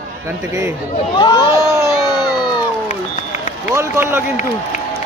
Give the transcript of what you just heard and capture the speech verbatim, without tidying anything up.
এখান থেকে গোল গোল করলো কিন্তু।